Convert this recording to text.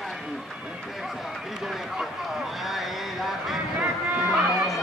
In terza Grigoletto, ma è la Becco che non molla.